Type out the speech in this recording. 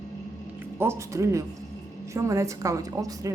Обстрілів. Що мене цікавить? Обстрілів.